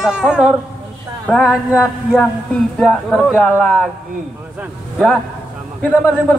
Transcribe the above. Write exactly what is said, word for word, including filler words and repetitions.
Honor, banyak yang tidak kerja lagi. Ya, kita masih.